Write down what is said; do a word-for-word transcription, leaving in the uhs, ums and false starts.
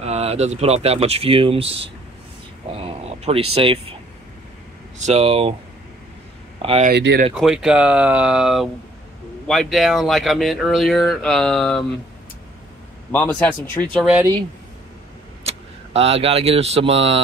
Uh, it doesn't put off that much fumes. Uh, pretty safe. So I did a quick uh, wipe down like I meant earlier. Um, Mama's had some treats already. I uh, gotta get her some. Uh,